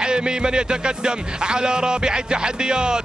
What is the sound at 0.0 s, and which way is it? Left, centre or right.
Speech, right.